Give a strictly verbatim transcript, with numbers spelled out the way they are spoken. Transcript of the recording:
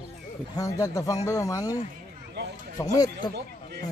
ห่างจากตะฟังไปประมาณ สองเมตรครับ